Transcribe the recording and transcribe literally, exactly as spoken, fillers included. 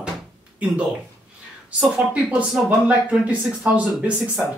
Indore. So forty percent of one lakh twenty-six thousand basic salary.